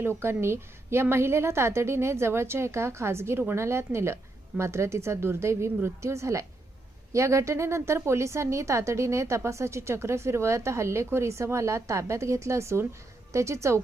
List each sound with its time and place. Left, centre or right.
0.0 s a woman's voice: right